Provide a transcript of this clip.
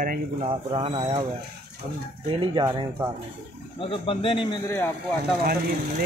रहे हैं कि बुरान आया हुआ है, हम डेली जा रहे हैं उतारने के लिए। मतलब बंदे नहीं मिल रहे आपको आटा? हाँ जी।